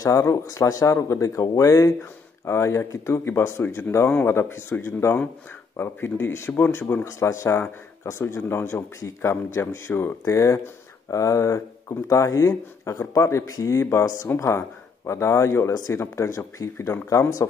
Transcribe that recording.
Slasha ru ke kawai ya kitu ki basu jendong lada pisu jendong lada pindi shibun shibun slasha kasu jendong jong pi kam jam shu te kumtahi akerpat ya pi ba sungpha lada yo le sin apteng jong pi pidon kam so.